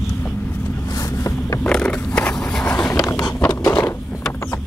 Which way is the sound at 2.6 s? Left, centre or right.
Left.